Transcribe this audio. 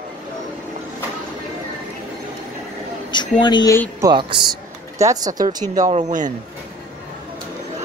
28 bucks. That's a $13 win.